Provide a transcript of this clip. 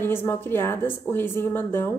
Galinhas Malcriadas, O Reizinho Mandão.